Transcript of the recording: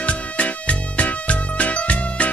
(no speech)